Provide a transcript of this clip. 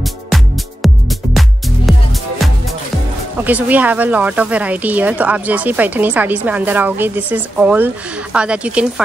Okay, so we have a lot of variety here. तो आप जैसे ही पैठनी साड़ीज़ में अंदर आओगे, this is all that you can find.